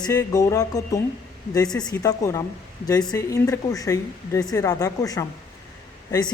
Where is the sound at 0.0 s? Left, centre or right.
Centre.